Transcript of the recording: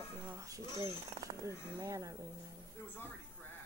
No, she did. She was mad at me. It was already cracked.